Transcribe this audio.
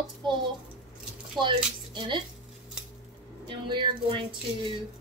Multiple cloves in it, and we're going to